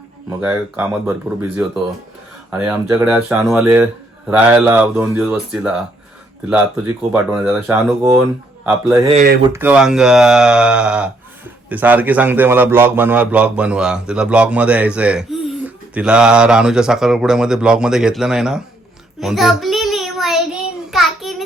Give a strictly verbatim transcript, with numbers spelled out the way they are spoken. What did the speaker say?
मग काय कामात भरपूर बिझी होतो. आणि आमच्याकडे आज शानू आले राहायला दोन दिवस वस्तीला. तिला आतूची खूप आठवण येते. आता शानू कोण? आपलं हे बुटकं वांगा. ती सारखी सांगते मला ब्लॉग बनवा, ब्लॉग बनवा. तिला ब्लॉग मध्ये यायचंय. तिला रानूच्या साखरपुड्यामध्ये ब्लॉग मध्ये घेतलं नाही ना, म्हणून ते झोपलेली मैत्रीण काकीने.